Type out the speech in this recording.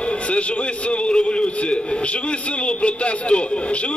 Це живий символ революції, живий символ протесту, живий.